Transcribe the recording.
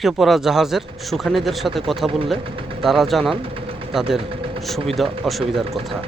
পড়া জাহাজের সুখানীদের সাথে কথা বললে তারা জানান তাদের সুবিধা অসুবিধার কথা।